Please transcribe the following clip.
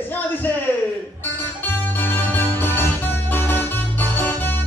Se llama, dice.